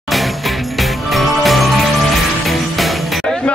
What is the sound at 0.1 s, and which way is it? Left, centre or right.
Music, centre.